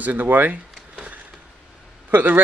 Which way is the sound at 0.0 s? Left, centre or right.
Right.